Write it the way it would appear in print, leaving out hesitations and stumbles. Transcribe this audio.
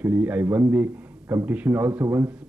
Actually, I won the competition also once.